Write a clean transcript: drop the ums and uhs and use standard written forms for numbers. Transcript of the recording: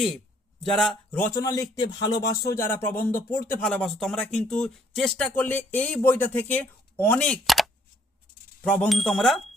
যারা রচনা লিখতে ভালোবাসো, যারা প্রবন্ধ পড়তে ভালোবাসো, তোমরা কিন্তু চেষ্টা করলে এই বইটা থেকে অনেক প্রবন্ধ তোমরা